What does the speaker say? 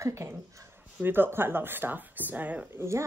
cooking. We've got quite a lot of stuff, so yeah.